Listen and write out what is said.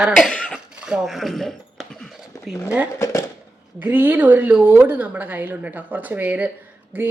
സ്റ്റോക്കുണ്ട്. പിന്നെ ഗ്രീൻ ഒരു ലോഡ് നമ്മുടെ കയ്യിലുണ്ട് കേട്ടോ. കുറച്ച് പേര് ഗ്രീൻ.